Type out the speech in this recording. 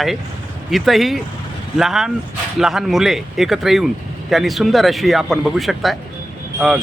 आहे. इथंही लहान लहान मुले एकत्र येऊन त्यांनी सुंदर अशी आपण बघू शकताय.